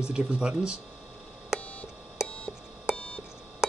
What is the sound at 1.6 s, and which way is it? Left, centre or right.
Beep, left.